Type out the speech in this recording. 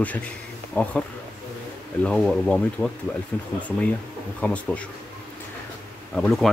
شكل آخر اللي هو 400 واط ب 2515. أنا بقول لكم.